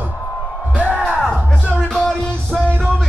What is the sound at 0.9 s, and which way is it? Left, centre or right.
Music, centre.